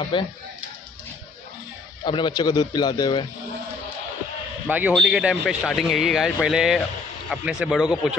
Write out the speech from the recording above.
पे अपने बच्चों को दूध पिलाते हुए। बाकी होली के टाइम पे स्टार्टिंग यही है गाइस, पहले अपने से बड़ों को पूछो।